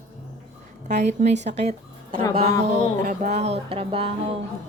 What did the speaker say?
Kahit may sakit, trabaho, trabaho, trabaho.